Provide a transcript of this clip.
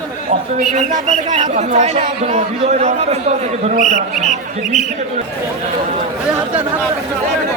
আপনাদেরকে আমি অসংখ্য ধন্যবাদ, হৃদয়ের অন্তঃস্থল থেকে ধন্যবাদ জানাচ্ছি যে নিচ থেকে।